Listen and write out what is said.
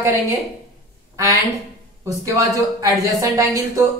करेंगे, एंड उसके बाद जो एडजेसेंट एंगल, तो